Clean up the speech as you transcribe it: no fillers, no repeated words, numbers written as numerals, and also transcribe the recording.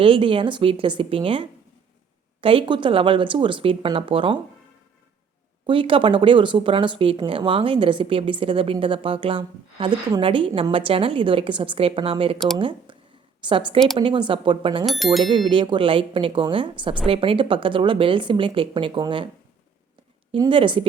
ஹெல்தியான sweet ரெசிபிங்க. கைக்குத்த level வச்சு ஒரு ஸ்வீட் பண்ண போகிறோம். குயிக்காக பண்ணக்கூடிய ஒரு சூப்பரான ஸ்வீட்டுங்க. வாங்க இந்த ரெசிபி எப்படி செய்கிறது அப்படின்றத பார்க்கலாம். அதுக்கு முன்னாடி நம்ம சேனல் இது வரைக்கும் சப்ஸ்கிரைப் பண்ணாமல் இருக்கவங்க சப்ஸ்கிரைப் பண்ணி கொஞ்சம் சப்போர்ட் பண்ணுங்கள். கூடவே வீடியோக்கு ஒரு லைக் பண்ணிக்கோங்க. சப்ஸ்கிரைப் பண்ணிவிட்டு பக்கத்தில் உள்ள பெல் சிம்பிளையும் கிளிக் பண்ணிக்கோங்க. இந்த ரெசிபி.